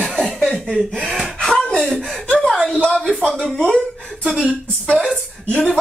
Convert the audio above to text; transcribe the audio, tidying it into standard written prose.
Hey, honey, you know I love you from the moon to the space universe.